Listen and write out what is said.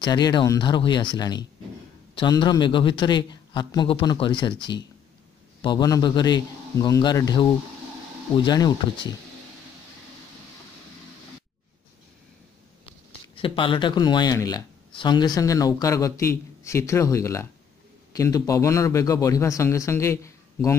ଚାରିଆଡ଼େ ଅନ୍ଧାର ହୋଇ ଆସିଲାଣି। ଚନ୍ଦ୍ର ମେଘ ଭିତରେ ଆତ୍ମଗୋପନ କରିସାରିଛି। ପବନ ବେଗରେ ଗଙ୍ଗାର ଢେଉ ଉଜାଣି ଉଠୁଛି। ସେ ପାଲଟାକୁ ନୁଆଁଇ ଆଣିଲା। ସଙ୍ଗେ ସଙ୍ଗେ ନୌକାର ଗତି ଶିଥିଳ ହୋଇଗଲା। କିନ୍ତୁ ପବନର ବେଗ ବଢ଼ିବା ସଙ୍ଗେ ସଙ୍ଗେ।